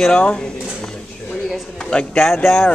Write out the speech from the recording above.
At all? What are you guys gonna do? Like dada.